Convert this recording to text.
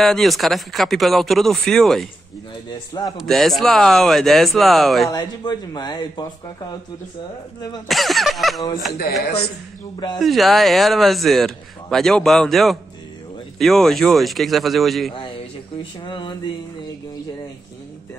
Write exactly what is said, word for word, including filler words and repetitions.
Nilson, os caras ficam com a pipa na altura do fio, ué. E nós desce lá pra Desce lá, ué, desce lá, ué. Lá é de boa demais, pode ficar com a altura só levantar a mão assim, desce. O braço. Já era, parceiro. Mas deu bom, deu? Deu, ué. E hoje, hoje, o que, que você vai fazer hoje? Ah, hoje é curtir uma onda aí, né? Um jerequinho.